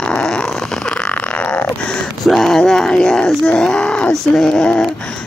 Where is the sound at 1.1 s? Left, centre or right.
Centre.